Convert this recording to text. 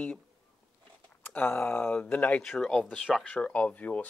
The nature of the structure of your